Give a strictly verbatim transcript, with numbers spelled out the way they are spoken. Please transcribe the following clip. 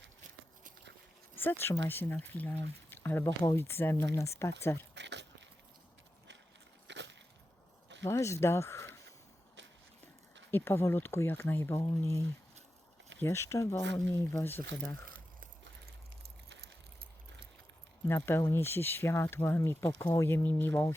Zatrzymaj się na chwilę albo chodź ze mną na spacer. Weź wdech i powolutku, jak najwolniej, jeszcze wolniej weź wdech. Napełnij się światłem i pokojem i miłością.